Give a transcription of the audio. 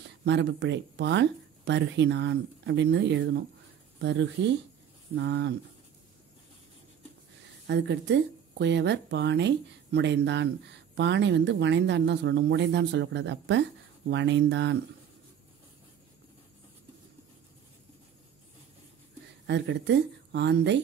மரபு பிழை. பால் பருகினான் அப்படின்னு எழுதணும். பருகினான். அதுக்கடுத்து குயவர் பானை முடைந்தான். பானை வந்து வனைந்தான் தான் சொல்லணும், முடைந்தான் சொல்லக்கூடாது. அப்போ வனைந்தான். அதற்கடுத்து ஆந்தை.